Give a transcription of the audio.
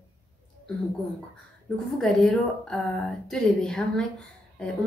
Umugongo. Ni ukuvuga rero, turebeye hamwe.